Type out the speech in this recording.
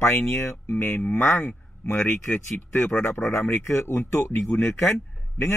Pioneer memang mereka cipta produk-produk mereka untuk digunakan dengan